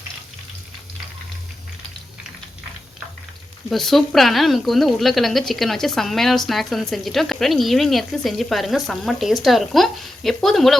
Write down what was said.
இப்போ சூப்பரான நமக்கு வந்து உருளைக்கிழங்கு சிக்கன் வச்சு செம்மையான ஒரு ஸ்நாக்ஸ் வந்து செஞ்சுட்டோம். அப்புறம் நீங்கள் ஈவினிங் நேரத்தில் செஞ்சு பாருங்கள், செம்ம டேஸ்ட்டாக இருக்கும். எப்போதும் போல்.